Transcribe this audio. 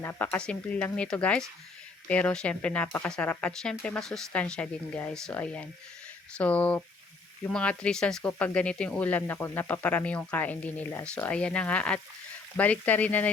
Napakasimple lang nito, guys. Pero syempre napakasarap at syempre masustansya din, guys. So ayan. So yung mga three sons ko, pag ganito yung ulam na ko, napaparami yung kain din nila. So ayan na nga at baliktarin na.